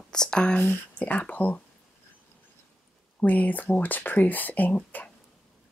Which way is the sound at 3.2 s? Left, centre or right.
Left.